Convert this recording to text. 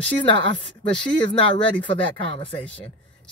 She's not, but she is not ready for that conversation.